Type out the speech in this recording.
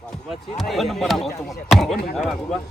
હવે નંબર આલો તમારો. હવે નંબર.